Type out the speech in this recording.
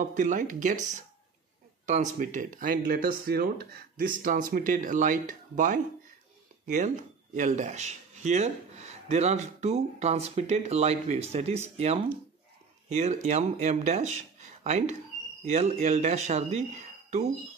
Of the light gets transmitted, and let us denote this transmitted light by L L dash. Here there are two transmitted light waves, that is M, here M M dash and L L dash are the two